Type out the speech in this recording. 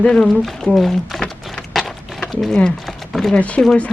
만들어 먹고 이게 우리가 시골.